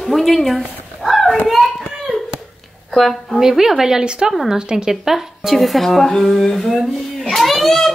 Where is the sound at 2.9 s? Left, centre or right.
Centre.